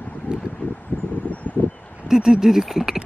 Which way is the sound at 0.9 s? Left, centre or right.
Left.